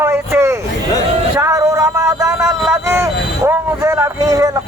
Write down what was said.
হয়েছে। শাহরু রমাদান আল্লাযী উনজিলা ফীহিল।